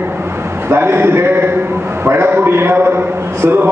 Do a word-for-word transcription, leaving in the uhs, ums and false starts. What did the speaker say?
தலித்துகள், பழங்குடியினர், சிறு.